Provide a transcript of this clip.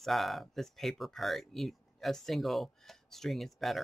this paper part. A single string is better.